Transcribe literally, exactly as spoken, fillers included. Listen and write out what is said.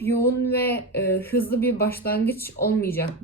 Yoğun ve e, hızlı bir başlangıç olmayacak.